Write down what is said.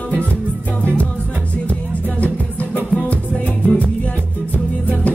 Wszystko można siedzieć, każdy piesek po półce i podziwiać. Wspólnie.